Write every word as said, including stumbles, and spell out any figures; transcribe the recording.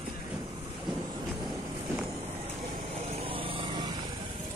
(no speech)